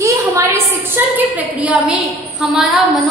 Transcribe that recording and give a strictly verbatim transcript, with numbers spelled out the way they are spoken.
कि हमारे शिक्षण की प्रक्रिया में हमारा मनो।